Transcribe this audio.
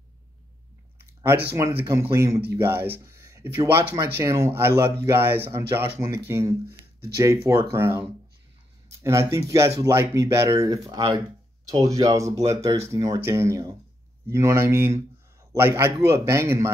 I just wanted to come clean with you guys. If you're watching my channel, I love you guys. I'm Joshua the King, the J4 Crown. And I think you guys would like me better if I told you I was a bloodthirsty Norteno. You know what I mean? Like, I grew up banging my